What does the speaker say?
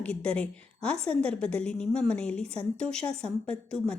ಆಗಿದ್ದರೆ ಆ ಸಂದರ್ಭದಲ್ಲಿ ನಿಮ್ಮ ಮನೆಯಲ್ಲಿ ಸಂತೋಷ, ಸಂಪತ್ತು.